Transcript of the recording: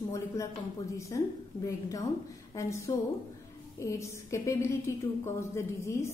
Molecular composition breakdown, and so its capability to cause the disease.